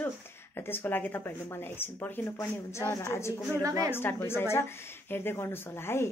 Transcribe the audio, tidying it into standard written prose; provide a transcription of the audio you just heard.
र त्यसको लागि तपाईँहरूले मलाई एकछिन पर्खिनु पर्ने हुन्छ। र आजको मेरो भ्लग स्टार्ट भइसकेको छ, हेर्दै गर्नुहोस् होला है।